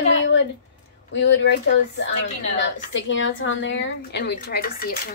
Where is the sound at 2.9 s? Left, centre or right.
Left.